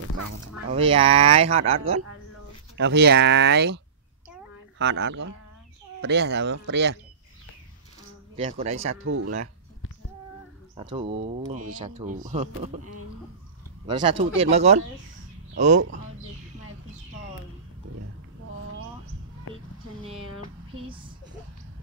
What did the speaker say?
អវីអាយហត់អត់កូនអវីអាយហត់អត់កូនព្រះថាព្រះព្រះកូនឯងសាធុណាសាធុមកសាធុបើសាធុទៀតមើលកូនអូ All the Khmer people for eternal peace.